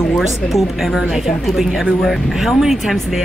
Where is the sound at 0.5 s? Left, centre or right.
Centre.